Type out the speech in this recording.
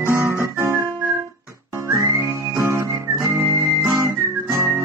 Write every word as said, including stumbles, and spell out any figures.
(no speech)